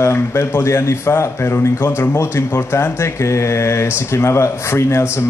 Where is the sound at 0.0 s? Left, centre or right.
Left.